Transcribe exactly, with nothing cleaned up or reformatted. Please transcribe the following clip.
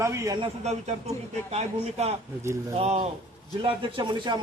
यांना सुद्धा विचारतो की ते काय भूमिका अ, जिल्हाध्यक्ष मनीषा.